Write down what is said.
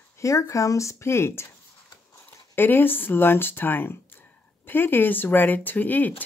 Here comes Pete. It is lunchtime. Pete is ready to eat.